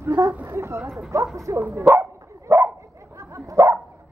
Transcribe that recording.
爆笑みたい。